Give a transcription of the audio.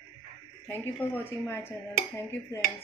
Thank you for watching my channel. Thank you friends.